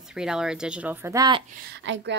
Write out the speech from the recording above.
$3 digital for that. I grabbed